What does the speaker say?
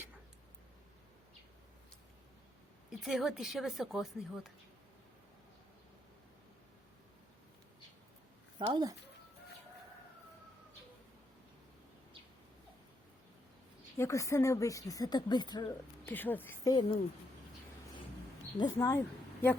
І цей год іще високосний год. Правда? Якось все необично, все так швидко пішло цвісти, ну, не знаю. Як.